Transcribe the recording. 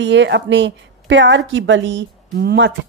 लिए अपने प्यार की बलि मत।